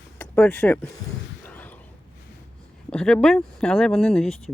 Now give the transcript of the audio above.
Перші гриби, але вони не їстівні.